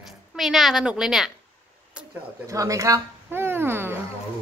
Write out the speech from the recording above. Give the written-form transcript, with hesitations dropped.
ไม่น่าสนุกเลยเนี่ย ชอบไหมครับ อืม